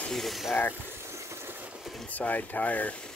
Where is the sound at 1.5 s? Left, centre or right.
Centre.